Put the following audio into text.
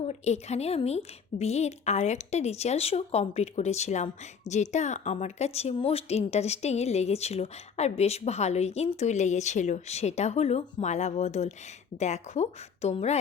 এখানে আমি বিয়ের আর একটা রিচুয়ালসও কমপ্লিট করেছিলাম, যেটা আমার কাছে মোস্ট ইন্টারেস্টিংই লেগেছিলো আর বেশ ভালোই কিন্তু লেগেছিলো। সেটা হলো মালা বদল। দেখো তোমরা।